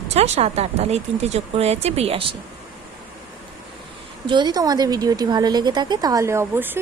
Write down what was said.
6 7 8, তাহলে এই তিনটে যোগ করে যাচ্ছে 82। যদি তোমাদের ভিডিওটি ভালো লেগে থাকে তাহলে অবশ্যই।